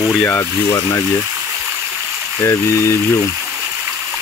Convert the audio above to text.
बरिया भिउ आरोना बियो, हेभि भिउ।